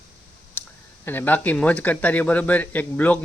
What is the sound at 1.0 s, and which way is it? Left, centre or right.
Speech, left.